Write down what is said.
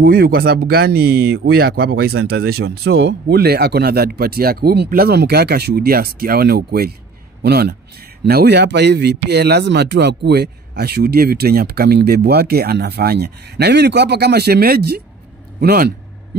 Huyu kwa sababu gani huyu ako hapa kwa hii sanitization? So ule ako na third party yake. Huyu lazima mke wake ashuhudie, aone ukweli. Unaona? Na huyu hapa hivi pia lazima tu akue ashuhudie vitu yenye upcoming babe wake anafanya. Na mimi niko hapa kama shemeji. Unaona?